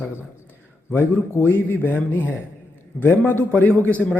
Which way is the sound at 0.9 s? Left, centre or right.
Left.